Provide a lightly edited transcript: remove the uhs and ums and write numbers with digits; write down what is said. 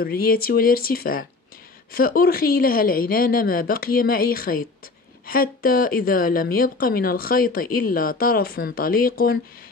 الحرية والارتفاع. فأرخي لها العنان ما بقي معي خيط، حتى إذا لم يبق من الخيط إلا طرف طليق.